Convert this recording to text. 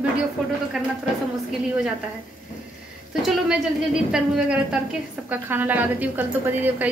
Video photo तो करना थोड़ा सा मुश्किल ही हो जाता है। तो चलो मैं जल्दी जल्दी तरबूज वगैरह तर के सबका खाना लगा देती हूँ। कल तो पतिदेव का।